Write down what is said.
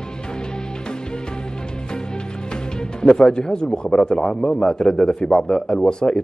نفى جهاز المخابرات العامة ما تردد في بعض الوسائط.